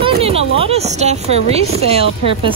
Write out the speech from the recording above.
Finding a lot of stuff for resale purposes.